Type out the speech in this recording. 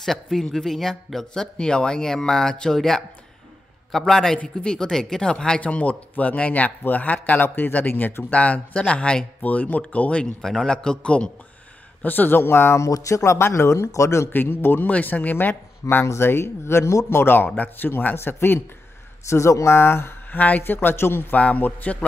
Servin quý vị nhé, được rất nhiều anh em chơi đấy ạ. Cặp loa này thì quý vị có thể kết hợp hai trong một, vừa nghe nhạc vừa hát karaoke gia đình nhà chúng ta rất là hay, với một cấu hình phải nói là cực khủng. Nó sử dụng một chiếc loa bass lớn có đường kính 40 cm, màng giấy gân mút màu đỏ đặc trưng của hãng Servin. Sử dụng hai chiếc loa chung và một chiếc loa.